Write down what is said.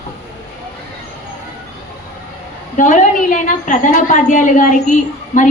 గౌరవనీయులైన ప్రధానోపాధ్యాయులు గారికి మరియు.